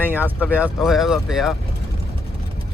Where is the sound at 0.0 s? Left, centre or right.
Centre.